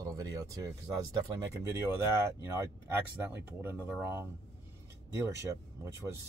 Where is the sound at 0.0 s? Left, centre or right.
Centre.